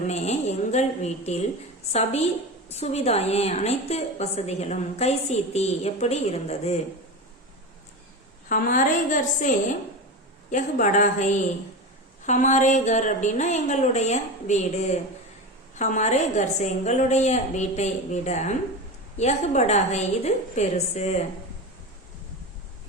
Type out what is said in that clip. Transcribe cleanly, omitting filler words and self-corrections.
எங்கள் வீட்டில், சபி சுவிதாயே அனைத்து வசதிகளும், கைசி தி எப்படி இருந்தது. ஹமாரே கர் சே யஹ் படா ஹை. ஹமாரே கர் அப்படின்னா எங்களுடைய வீடு. ஹமாரே கர் சே எங்களுடைய வீட்டை விட, யஹ் படா ஹை இது பெருசு.